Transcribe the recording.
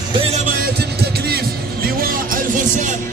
بينما يتم تكليف لواء الفرسان.